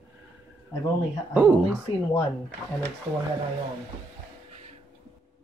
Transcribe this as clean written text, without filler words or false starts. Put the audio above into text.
I've only seen one, and it's the one that I own.